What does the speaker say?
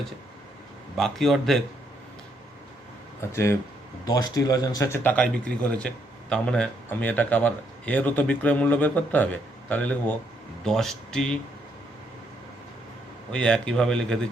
বাকি অর্ধেক হচ্ছে 10টি লজেন্স হচ্ছে টাকায় বিক্রি করেছে। তার মানে আমি এটাকে আবার এরও তো বিক্রয় মূল্য বের করতে হবে, তাহলে লিখবো 10টি, ওই একইভাবে লিখে দিচ্ছি।